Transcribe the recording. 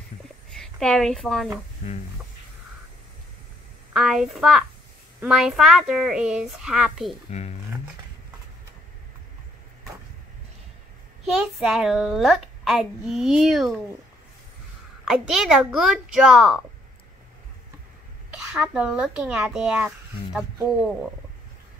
Very funny. My father is happy. He said, "Look at you. I did a good job." Kept looking at the ball.